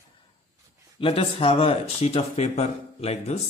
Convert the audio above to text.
Let us have a sheet of paper like this.